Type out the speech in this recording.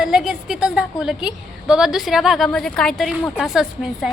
लगेच तिथंच दाखवलं की बाबा दुसऱ्या भागामध्ये काहीतरी मोठा सस्पेन्स आहे.